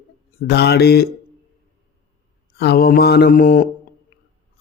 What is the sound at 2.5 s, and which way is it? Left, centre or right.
Speech, left.